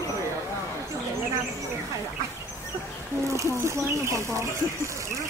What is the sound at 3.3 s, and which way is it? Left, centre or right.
Speech, right.